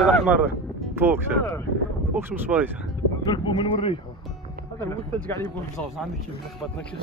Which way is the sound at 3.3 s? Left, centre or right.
Centre.